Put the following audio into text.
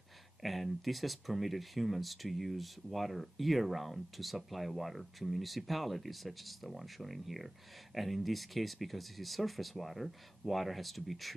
And this has permitted humans to use water year-round to supply water to municipalities, such as the one shown in here. And in this case, because this is surface water, water has to be treated.